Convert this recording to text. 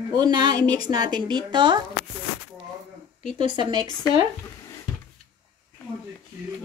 Una, i-mix natin dito. Dito sa mixer.